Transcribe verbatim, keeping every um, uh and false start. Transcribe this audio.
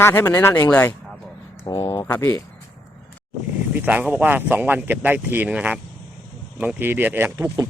าติให้มันในนั่นเองเลย ครับผม โอ้ครับพี่ พี่สามเขาบอกว่าสองวันเก็บได้ทีนึงนะครับ บางทีเดียดอย่างทุกตุ